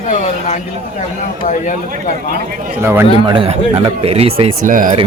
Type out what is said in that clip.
சில வண்டி மாடுங்க, நல்லா பெரிய சைஸில்.